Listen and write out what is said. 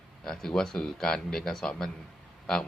นะถือว่าสื่อการเรียนการสอนมัน